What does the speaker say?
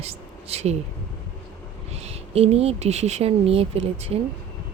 আসছে। ইনি ডিসিশন নিয়ে ফেলেছেন।